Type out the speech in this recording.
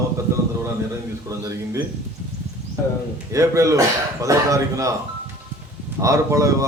పెద్దలందరూ కూడా నిర్ణయం తీసుకోవడం జరిగింది. ఏప్రిల్ 10వ తారీఖున ఆరుపళ్ళ.